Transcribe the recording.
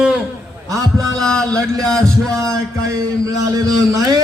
आपल्याला लढल्याशिवाय काही मिळालेलं नाही.